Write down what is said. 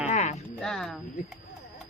จ้า จ้า